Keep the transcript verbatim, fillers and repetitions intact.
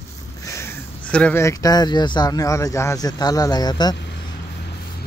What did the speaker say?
सिर्फ एक टायर जो है सामने वाला जहाँ से ताला लगा था।